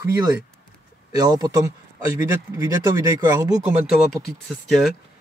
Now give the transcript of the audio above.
Chvíli. Jo, potom, až vyjde to videjko, já ho budu komentovat po té cestě.